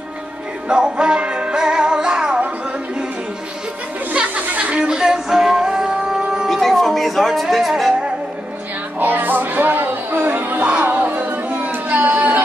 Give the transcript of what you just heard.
Une envolée vers l'avenir. Une raison. You think for me it's hard to dance with that? Enfin qu'on peut y parvenir.